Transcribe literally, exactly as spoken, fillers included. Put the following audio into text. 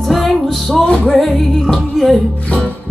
Thing was so great. Yeah.